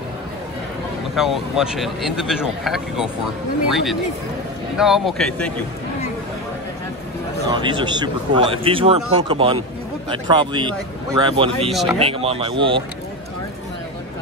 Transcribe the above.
Look how much an individual pack could go for. Rated. No, I'm okay, thank you. Oh, these are super cool. If these weren't Pokemon, I'd probably grab one of these and hang them on my wall.